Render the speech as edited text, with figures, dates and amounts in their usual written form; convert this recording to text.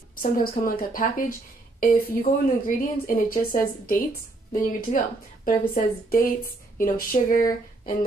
Sometimes come like a package. If you go in the ingredients and it just says dates, then you're good to go. But if it says dates, you know, sugar, and